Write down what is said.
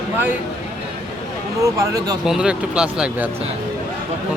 ভাই 15 পারলে 10। 15 একটু প্লাস লাগবে। আচ্ছা।